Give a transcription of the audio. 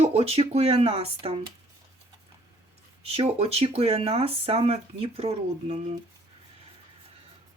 Очікує нас там? Що очікує нас саме в Дніпрорудному?